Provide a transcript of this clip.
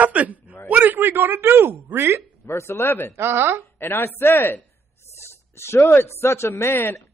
Nothing. Right. What is we going to do? Read. Verse 11. Uh-huh. And I said, should such a man